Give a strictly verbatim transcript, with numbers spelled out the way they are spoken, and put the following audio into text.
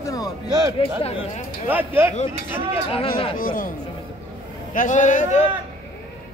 Dört. Lan dört. Biri senin gel. Kaç tane? Dört.